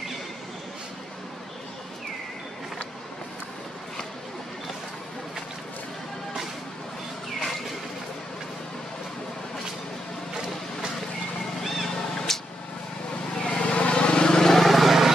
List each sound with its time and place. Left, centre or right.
11.6 s a sound: centre
12.3 s vehicle: centre
13.4 s vehicle: left; by 15.1 s centre